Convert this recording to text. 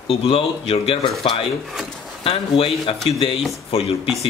Upload your Gerber file and wait a few days for your PC